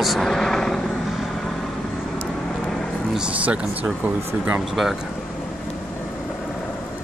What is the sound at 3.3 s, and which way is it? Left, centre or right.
Speech, right.